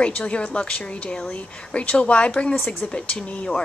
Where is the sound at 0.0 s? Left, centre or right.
Left.